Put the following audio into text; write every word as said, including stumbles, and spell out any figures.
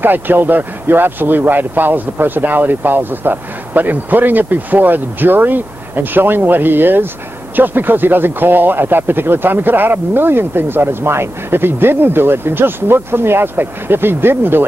Guy killed her, you're absolutely right. It follows the personality, follows the stuff. But in putting it before the jury and showing what he is, just because he doesn't call at that particular time, he could have had a million things on his mind. If he didn't do it, and just look from the aspect, if he didn't do it,